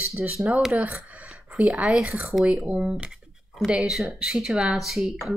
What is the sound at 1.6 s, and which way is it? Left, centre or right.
Speech, right.